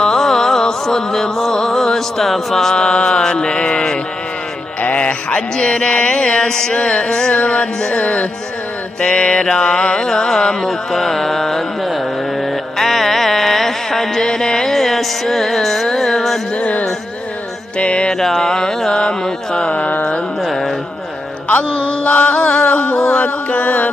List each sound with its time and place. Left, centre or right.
0.0 s music: centre; by 8.3 s left
9.0 s carnatic music: left; by 11.6 s centre
12.7 s carnatic music: centre
17.7 s music: left
18.1 s carnatic music: centre
19.0 s music: centre
19.7 s a sound: left
20.4 s speech: centre
21.5 s a sound: left